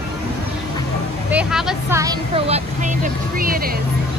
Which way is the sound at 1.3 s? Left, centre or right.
Centre.